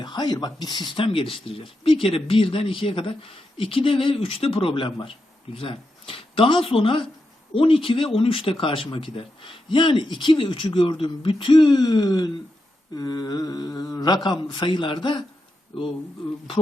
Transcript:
Hayır, bak bir sistem geliştireceğiz. Bir kere 1'den 2'ye kadar 2'de ve 3'te problem var. Güzel. Daha sonra 12 ve 13'te karşıma gider. Yani 2 ve 3'ü gördüğüm bütün rakam sayılarda.